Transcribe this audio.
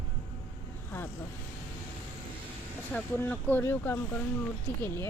हा बघ, असा पूर्ण कोरीव काम करून मूर्ती केली आहे.